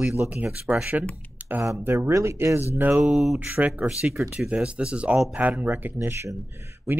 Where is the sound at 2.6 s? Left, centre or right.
Right.